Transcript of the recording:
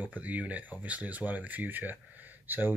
Up at the unit obviously as well in the future. So.